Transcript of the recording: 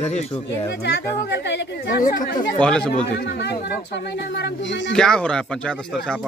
शुरू किया है उन्होंने। ज्यादा हो गया, लेकिन 4 साल पहले से बोलती थी। क्या हो रहा है पंचायत स्तर से आप?